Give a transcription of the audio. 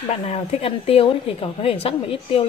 Bạn nào thích ăn tiêu ấy thì có thể rắc một ít tiêu.